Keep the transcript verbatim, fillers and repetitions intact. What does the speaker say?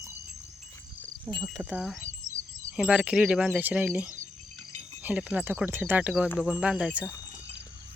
फक्त आता हे बारकी रेडी बांधायची राहिली. ह्याला पण आता कुठेतरी दाट गवत बघून बांधायचं.